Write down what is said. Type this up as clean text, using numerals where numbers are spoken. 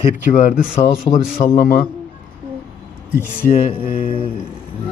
Tepki verdi. Sağa sola bir sallama. X, Y.